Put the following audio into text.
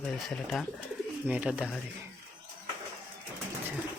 ছেলেটা মেয়েটার দেখা দেখি। আচ্ছা।